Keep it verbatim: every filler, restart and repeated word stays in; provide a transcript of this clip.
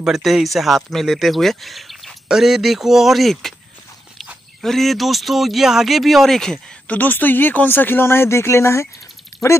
बढ़ते हैं इसे हाथ में लेते हुए। अरे देखो और एक, अरे दोस्तों ये आगे भी और एक है। तो दोस्तों ये कौन सा खिलौना है देख लेना है। अरे।